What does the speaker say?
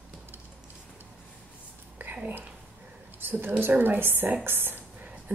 Okay, so those are my 6. And